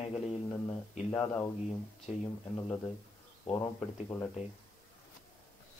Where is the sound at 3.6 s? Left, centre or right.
Centre.